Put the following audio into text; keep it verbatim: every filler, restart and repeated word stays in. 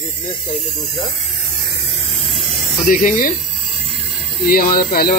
Replace करेंगे दूसरा। तो देखेंगे ये हमारा पहले।